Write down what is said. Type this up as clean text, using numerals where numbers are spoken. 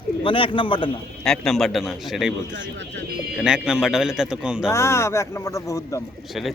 মানে এক নাম্বারটা না। এক নাম্বারটা না, সেটাই বলতেছি। কারণ এক নাম্বারটা হলে তো এত কম দাম হবে না। এক নাম্বারটা বহুত দাম। সেটাই।